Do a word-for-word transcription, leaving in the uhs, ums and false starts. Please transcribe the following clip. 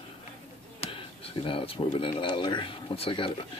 See, now it's moving in and out of there. Once I got it.